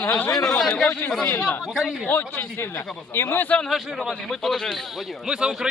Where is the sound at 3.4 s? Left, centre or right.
Left.